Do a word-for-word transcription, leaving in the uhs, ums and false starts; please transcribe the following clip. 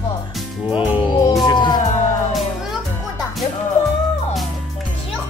우와, 예쁘다. 예쁘다.